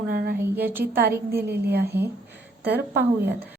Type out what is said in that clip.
होणार आहे याची तारीख दिलेली आहे, तर पाहूयात.